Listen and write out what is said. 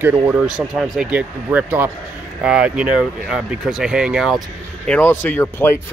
Good order. Sometimes they get ripped up, because they hang out. And also your plate.